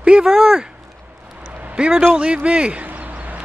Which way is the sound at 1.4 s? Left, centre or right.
Right.